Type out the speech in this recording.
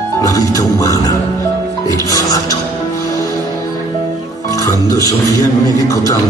La vita umana e il fato. Quando sovvien mi dico tanto.